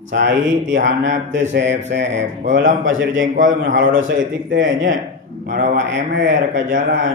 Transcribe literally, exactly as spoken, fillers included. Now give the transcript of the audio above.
Cai ti handap teu seep-seep. Baheula pasir jengkol mun halodo saeutik teh nya marawa ember ka jalan.